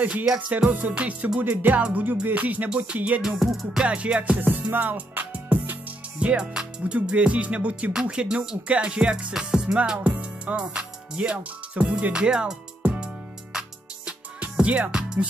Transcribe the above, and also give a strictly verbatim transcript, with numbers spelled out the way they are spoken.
Jak se rozhodneš, co bude dál, buď uvěříš, nebo ti jednou Bůh ukáže, jak se smál. Yeah, buď uvěříš, nebo ti Bůh jednou ukáže, jak se smál. Uh, yeah, co bude dál? Yeah.